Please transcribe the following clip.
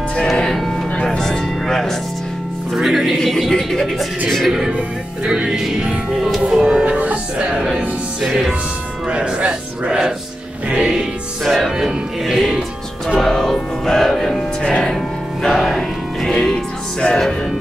10, rest, rest, 3, 2, 3, 4, 7, 6, rest, rest, 8, 7, 8, 12, 11, 10, 9, 8, 7.